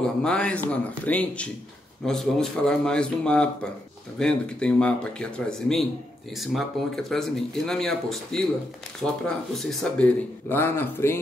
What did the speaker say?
Mais lá na frente, nós vamos falar mais do mapa. Tá vendo que tem um mapa aqui atrás de mim? Tem esse mapão aqui atrás de mim. E na minha apostila, só para vocês saberem, lá na frente.